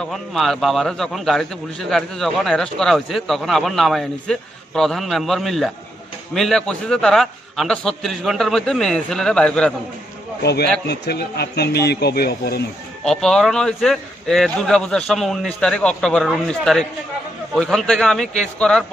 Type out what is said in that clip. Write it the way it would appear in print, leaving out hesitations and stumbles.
যখন মা বাবারা যখন গাড়িতে, পুলিশের গাড়িতে যখন অ্যারেস্ট করা হয়েছে, তখন আবার নামায় নিছে প্রধান মেম্বার মিল্লা। মিল্লা কইছে যে তারা আমরা 36 ঘন্টার মধ্যে মেয়ে ছেলেরা বাইর করে দেবো। কবে আপনার ছেলে, আপনার মেয়ে কবে অপহরণ হয়েছে? অপহরণ হয়েছে দুর্গাপূজার সময় 19 তারিখ, অক্টোবরের 19 তারিখ। ওইখান থেকে আমি কেস করার।